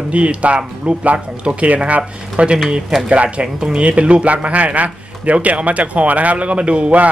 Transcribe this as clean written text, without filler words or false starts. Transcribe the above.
ที่ตามรูปลักษณ์ของตัวเคนะครับก็จะมีแผ่นกระดาษแข็งตรงนี้เป็นรูปลักษณ์มาให้นะเดี๋ยวแกะออกมาจากห่อนะครับแล้วก็มาดูว่า